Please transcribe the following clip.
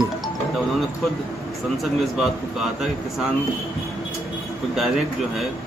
तब उन्होंने खुद संसद में इस बात को कहा था कि किसान को डायरेक्ट जो है।